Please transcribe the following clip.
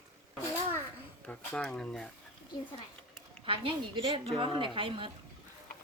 ผักฟางนั่นเนี่ย กินสไล ผักยังอีกอยู่เด้เพราะมันได้ไข่หมด